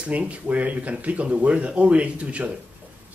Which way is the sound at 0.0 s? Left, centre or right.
Right.